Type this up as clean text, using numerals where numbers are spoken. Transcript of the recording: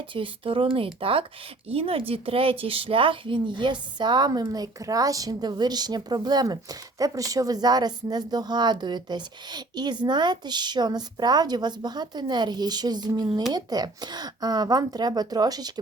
Третьої сторони, так? Іноді третій шлях, він є самим найкращим для вирішення проблеми. Те, про що ви зараз не здогадуєтесь. І знаєте, що насправді у вас багато енергії щось змінити, вам треба трошечки.